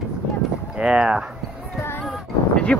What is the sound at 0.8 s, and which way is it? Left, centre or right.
Speech, centre.